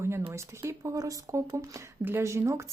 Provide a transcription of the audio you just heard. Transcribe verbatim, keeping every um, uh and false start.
Вогняної стихії по гороскопу. Для жінок.